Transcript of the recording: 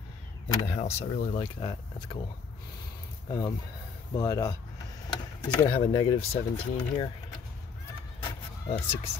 in the house. I really like that. That's cool. But he's gonna have a negative 17 here.